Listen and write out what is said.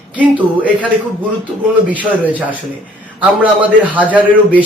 কিন্তু এখানে খুব গুরুত্বপূর্ণ বিষয় রয়েছে। আসলে আমরা আমাদের হাজারেরও বেশি।